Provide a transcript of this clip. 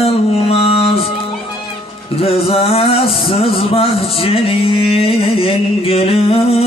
Olmaz. Rızasız bahçenin gülü.